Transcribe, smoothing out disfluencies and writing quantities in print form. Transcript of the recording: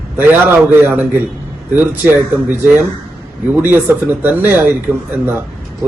തയ്യാറാവുകയാണെങ്കിൽ തീർച്ചയായിട്ടും വിജയം UDSFന് തന്നെയായിരിക്കും എന്ന.